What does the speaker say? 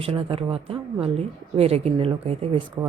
నిమిషాల తర్వాత మళ్ళీ వేరే గిన్నెలోకి అయితే వేసుకోవాలి.